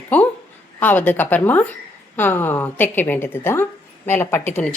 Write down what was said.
அதுக்கப்புறமா தைக்க வேண்டியது தான். மேலே பட்டி துணி.